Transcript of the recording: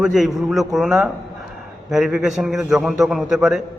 যে এই ভুলগুলো করো না, ভেরিফিকেশান কিন্তু যখন তখন হতে পারে।